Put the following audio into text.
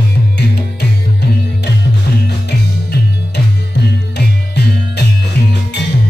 (no speech)